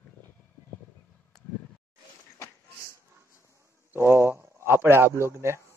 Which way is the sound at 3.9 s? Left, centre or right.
Right.